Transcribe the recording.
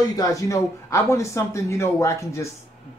You guys, you know, I wanted something, you know, where I can just